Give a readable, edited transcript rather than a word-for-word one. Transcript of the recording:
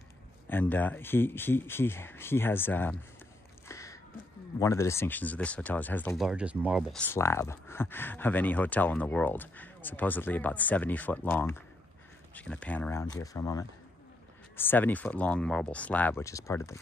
And he has one of the distinctions of this hotel is it has the largest marble slab of any hotel in the world, supposedly about 70 foot long. I'm just going to pan around here for a moment. 70 foot long marble slab, which is part of the